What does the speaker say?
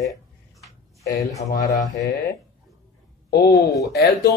L हमारा है, O L तो।